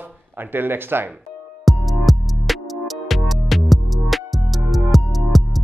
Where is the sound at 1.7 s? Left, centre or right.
Centre.